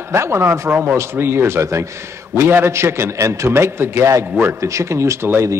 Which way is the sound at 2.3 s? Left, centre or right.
Right.